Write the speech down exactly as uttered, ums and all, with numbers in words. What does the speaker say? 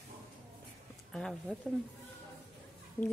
А в этом